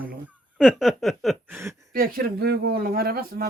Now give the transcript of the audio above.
Bekir'in büyük oğlunun arabası.